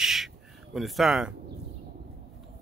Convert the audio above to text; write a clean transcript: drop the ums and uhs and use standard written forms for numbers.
When it's time.